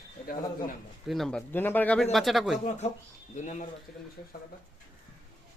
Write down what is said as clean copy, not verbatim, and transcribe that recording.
এটা হলো 2 number. 2 number, 2 number গাভীর বাচ্চাটা কই? 2 নাম্বার বাচ্চাটা নিশ্চয় সাদাটা।